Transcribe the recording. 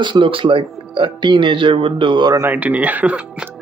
This looks like a teenager would do, or a 19-year-old.